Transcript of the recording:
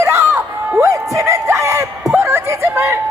외치는 자의 부르짖음을.